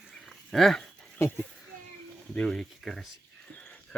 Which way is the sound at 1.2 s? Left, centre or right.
Left.